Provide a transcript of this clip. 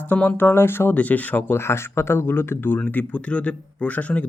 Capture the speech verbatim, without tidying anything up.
স্বাস্থ্য মন্ত্রণালয় সহ দেশের সকল হাসপাতালগুলোতে দুর্নীতি প্রতিরোধে প্রশাসনিক।